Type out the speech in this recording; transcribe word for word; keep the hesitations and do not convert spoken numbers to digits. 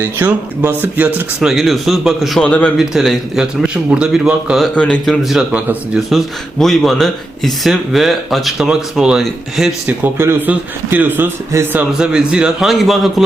Gerekiyor. Basıp yatır kısmına geliyorsunuz. Bakın, şu anda ben bir T L yatırmışım. Burada bir banka, örnek diyorum Ziraat Bankası diyorsunuz. Bu I B A N'ı isim ve açıklama kısmı olan hepsini kopyalıyorsunuz. Geliyorsunuz hesabınıza ve Ziraat hangi banka